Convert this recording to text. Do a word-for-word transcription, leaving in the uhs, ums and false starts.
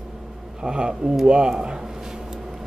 Haha, ooh, ah.